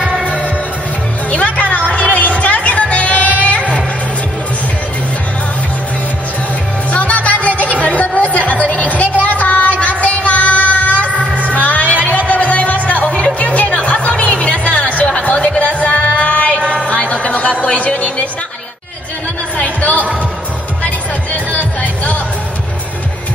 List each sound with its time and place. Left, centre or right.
1.3 s music: left
6.9 s music: left
7.8 s a sound: left
11.1 s music: right
11.5 s music: left
19.5 s music: left
21.5 s music: left